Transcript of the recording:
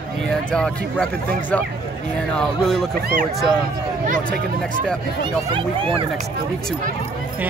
And keep wrapping things up, and really looking forward to taking the next step, from week one to week two.